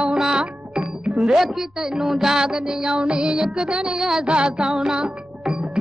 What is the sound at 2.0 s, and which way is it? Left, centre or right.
Music, centre.